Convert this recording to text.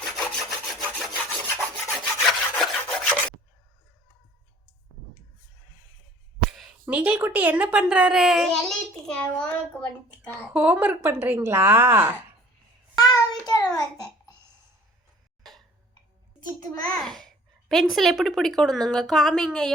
நிகில் குட்டி என்ன பண்றாரு? ஹோம்ஒர்க் பண்றீங்களா? பென்சில் எப்படி பிடிக்கணுங்க காமிங்க.